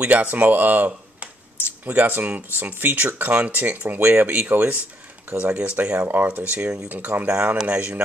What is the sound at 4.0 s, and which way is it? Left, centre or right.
Speech, right.